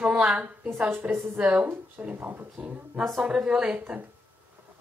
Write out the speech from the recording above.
Vamos lá, pincel de precisão. Deixa eu limpar um pouquinho. Na sombra violeta.